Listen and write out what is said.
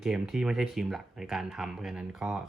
เกมที่ไม่ใช่ทีมหลักในการทำเพราะฉะนั้นก็